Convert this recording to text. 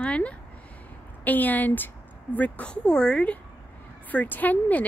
On and record for 10 minutes.